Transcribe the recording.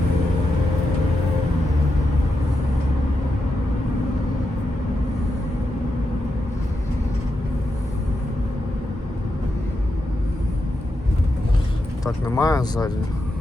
Так, немає ззаді.